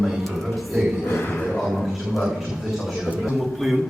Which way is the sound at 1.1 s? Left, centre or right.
Left.